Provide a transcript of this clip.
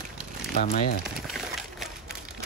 Ba mấy à.